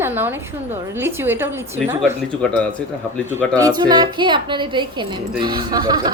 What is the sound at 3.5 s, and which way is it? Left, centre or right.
A woman's voice, centre.